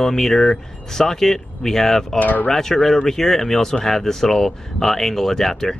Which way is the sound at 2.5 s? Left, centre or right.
Centre.